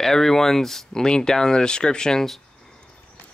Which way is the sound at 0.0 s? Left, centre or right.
Centre.